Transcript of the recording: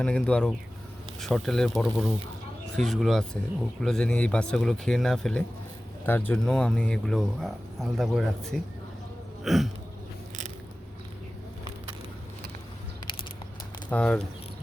এখানে কিন্তু আরও শর্টেলের বড় বড় ফিশগুলো আছে, ওগুলো যেন এই বাচ্চাগুলো খেয়ে না ফেলে তার জন্য আমি এগুলো আলাদা করে রাখছি। আর